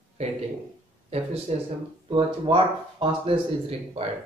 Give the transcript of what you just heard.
Rating. Efficiency to achieve what fastness is required.